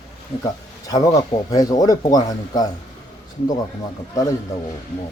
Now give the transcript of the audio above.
그러니까 잡아갖고 배에서 오래 보관하니까 순도가 그만큼 떨어진다고 뭐.